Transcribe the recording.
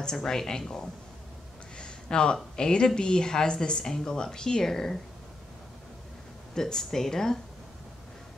That's a right angle. Now, A to B has this angle up here that's theta.